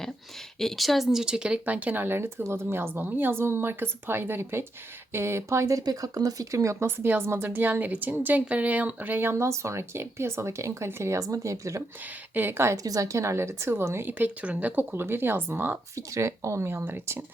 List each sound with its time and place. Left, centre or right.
0.6 s speech: centre
1.6 s a woman's voice: right
6.8 s a woman's voice: right
9.5 s speech: right
11.2 s speech: right
12.0 s a woman's voice: right
12.7 s speech: right
14.1 s speech: right
14.9 s a woman's voice: right
16.0 s speech: right